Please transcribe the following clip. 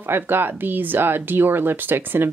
I've got these Dior lipsticks in a